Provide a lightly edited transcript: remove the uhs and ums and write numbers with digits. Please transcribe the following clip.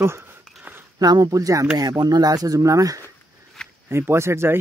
लामो पुल चाहिँ हाम्रो यहाँ बन्न लागेको छ जुम्लामा। हामी पछाडि चाहिँ है।